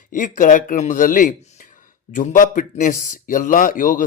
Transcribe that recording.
ಈ ಕಾರ್ಯಕ್ರಮದಲ್ಲಿ Zumba fitness ಎಲ್ಲ ಯೋಗ.